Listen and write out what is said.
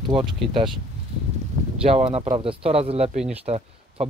Tłoczki też działa naprawdę 100 razy lepiej niż te